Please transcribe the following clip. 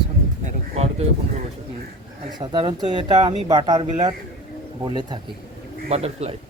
এরকম। 12 থেকে 15 বছর। আর সাধারণত এটা আমি বাটার বিলাট বলে থাকি। বাটারফ্লাই।